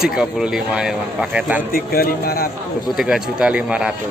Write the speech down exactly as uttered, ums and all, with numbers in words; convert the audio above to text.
tiga puluh lima ini teman, paketan tiga lima ratus. dua puluh tiga juta lima ratus.